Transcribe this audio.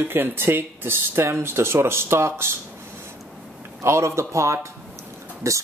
You can take the stems, the sort of stalks, out of the pot.